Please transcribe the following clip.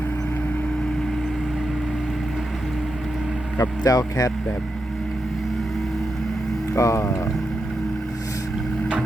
กับเจ้าแคทแบบ ก็